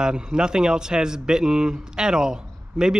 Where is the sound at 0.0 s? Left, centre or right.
Centre.